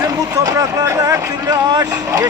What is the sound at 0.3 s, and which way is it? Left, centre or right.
Speech, right.